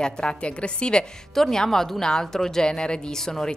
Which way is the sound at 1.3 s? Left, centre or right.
Centre.